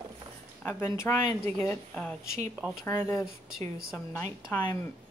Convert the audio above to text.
I've been trying to get a cheap alternative to some nighttime